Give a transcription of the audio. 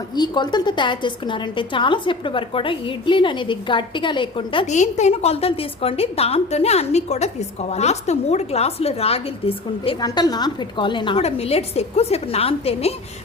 ఈ కొలతలతో తయారు చేసుకున్నారంటే చాలాసేపటి వరకు కూడా ఇడ్లీలు అనేది గట్టిగా లేకుండా దేనితోనైనా కొలతలు తీసుకోండి, దాంతోనే అన్ని కూడా తీసుకోవాలి. లాస్ట్ 3 గ్లాసులు రాగిలు తీసుకుంటే గంటలు నానబెట్టుకోవాలి. నేను కూడా మిల్లెట్స్ ఎక్కువసేపు నానితేనే